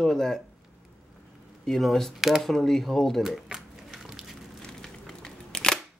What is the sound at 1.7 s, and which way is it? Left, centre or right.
Speech, centre.